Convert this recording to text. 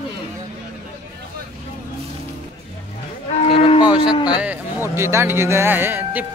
तर पाहू शकताय, मोठी दांडगी गाय आहे.